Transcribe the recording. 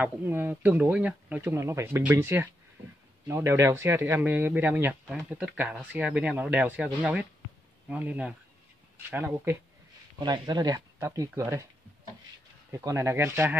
Cũng tương đối nhá, nói chung là nó phải bình bình xe, nó đều đều xe thì em bên em mới nhập. Đấy, tất cả các xe bên em nó đều xe giống nhau hết, nó nên là khá là ok. Con này rất là đẹp, táp đi cửa đây. Thì con này là Gentra.